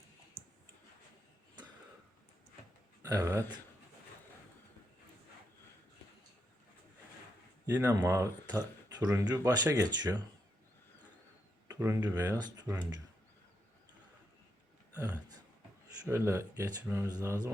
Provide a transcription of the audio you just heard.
Evet. Yine mavi, turuncu başa geçiyor. Turuncu, beyaz, turuncu. Evet. Şöyle geçirmemiz lazım.